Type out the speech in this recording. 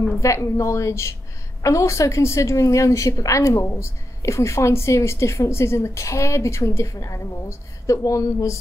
Veterinary knowledge, and also considering the ownership of animals. If we find serious differences in the care between different animals, that one was